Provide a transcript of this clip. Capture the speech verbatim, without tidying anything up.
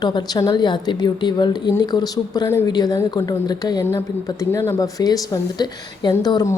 Our channel Yadvi Beauty World. இன்றைக்கி ஒரு சூப்பரான வீடியோ தாங்க கொண்டு வந்திருக்கேன். என்ன அப்படின்னு பார்த்தீங்கன்னா, நம்ம ஃபேஸ் வந்துட்டு எந்த ஒரு